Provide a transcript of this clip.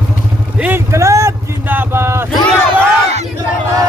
इनकलाब जिंदाबाद।